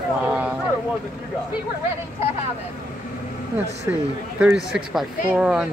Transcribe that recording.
Wow. We were ready to have it. Let's see, 36 by 4 on